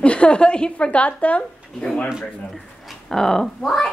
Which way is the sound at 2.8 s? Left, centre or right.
Centre.